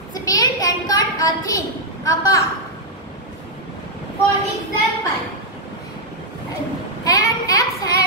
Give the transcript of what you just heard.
Split and cut a thing apart. For example, an axe.